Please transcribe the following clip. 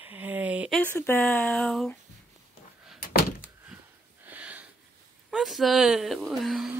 Hey, Isabel. What's up?